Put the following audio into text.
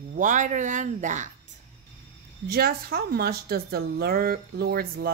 Wider than that. Just how much does the Lord's love